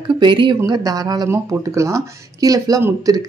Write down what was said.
பெரியவங்க தாராளமாக போட்டுக்கலாம். கீழே ஃபுல்லாக முத்து இருக்குது.